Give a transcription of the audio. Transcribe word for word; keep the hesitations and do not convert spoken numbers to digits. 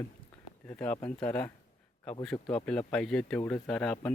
तिथं आपण चारा कापू शकतो. आपल्याला पाहिजे तेवढं चारा आपण.